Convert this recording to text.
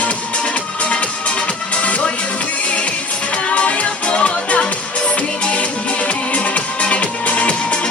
То є бистрая вода синіх гір.